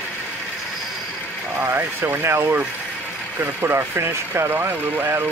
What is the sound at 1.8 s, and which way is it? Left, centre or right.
Speech, right.